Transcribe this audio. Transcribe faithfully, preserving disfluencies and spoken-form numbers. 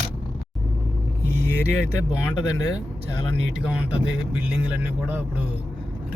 ఈ ఏరియా అయితే బాగుంటుందండి, చాలా నీట్గా ఉంటుంది. బిల్డింగ్లు అన్నీ కూడా ఇప్పుడు.